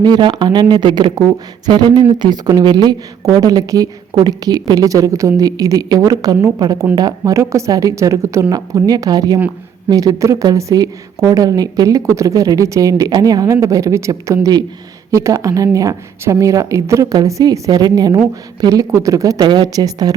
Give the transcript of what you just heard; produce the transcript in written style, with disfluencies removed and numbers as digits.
సమీర అనన్య దగ్గరకు శరణ్యను తీసుకుని వెళ్ళి కోడలికి కొడుక్కి పెళ్లి జరుగుతుంది. ఇది ఎవరు కన్ను పడకుండా మరొకసారి జరుగుతున్న పుణ్యకార్యం. మీరిద్దరూ కలిసి కోడల్ని పెళ్లి కూతురుగా రెడీ చేయండి అని ఆనందభైరవి చెప్తుంది. ఇక అనన్య, షమీరా ఇద్దరు కలిసి శరణ్యను పెళ్లి కూతురుగా తయారు చేస్తారు.